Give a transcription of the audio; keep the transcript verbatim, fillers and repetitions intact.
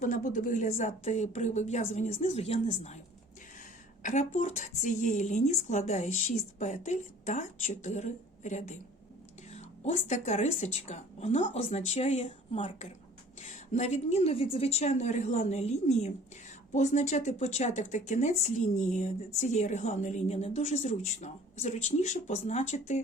Вона буде виглядати при вив'язуванні знизу, я не знаю. Рапорт цієї лінії складає шість петель та чотири ряди. Ось така рисочка, вона означає маркер. На відміну від звичайної регланної лінії, позначати початок та кінець лінії цієї регланної лінії не дуже зручно. Зручніше позначити.